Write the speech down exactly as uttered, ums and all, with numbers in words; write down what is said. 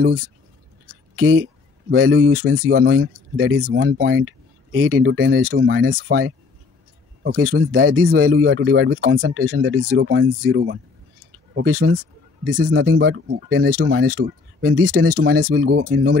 Values K value you students you are knowing, that is one point eight into ten raised to minus five. Okay students, that this value you have to divide with concentration, that is zero point zero one. Okay students, this is nothing but ten raised to minus two. When this ten raised to minus will go in numerator.